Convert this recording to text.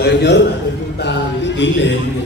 Nhớ lại cho chúng ta những cái kỷ niệm.